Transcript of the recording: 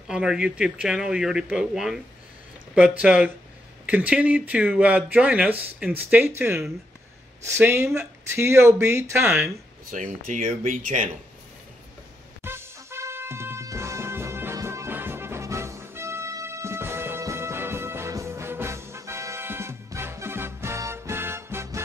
On our YouTube channel. You already put one. But continue to join us and stay tuned. Same TOB time. Same TOB channel.